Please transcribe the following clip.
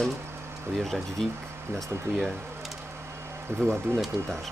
Podjeżdża dźwig i następuje wyładunek ołtarza.